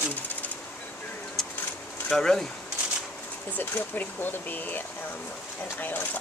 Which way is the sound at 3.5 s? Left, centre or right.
Left.